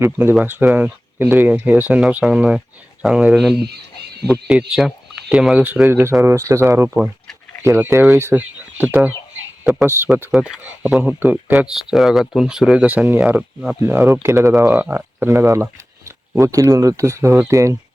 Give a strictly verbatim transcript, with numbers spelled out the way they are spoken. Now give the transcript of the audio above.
क्लिपमध्ये भास्कर केंद्रे हे असं नाव सांगणार सांगणाऱ्यानं बुट्टेच्या हत्येमागे सुरेश धस असल्याचा आरोप केला. त्यावेळी तथा तपास पथकात आपण होतो, त्याच रागातून सुरेश धसांनी आरोप केल्याचा दावा करण्यात आला. वकील गुणरत्न सदावर्ते.